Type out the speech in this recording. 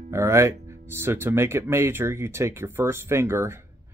All right, so to make it major, you take your first finger.